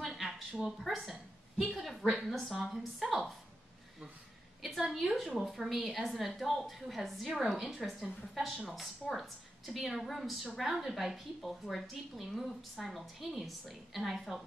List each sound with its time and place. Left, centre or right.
0.0 s a sound: centre
0.6 s a woman's voice: centre
4.6 s a woman's voice: centre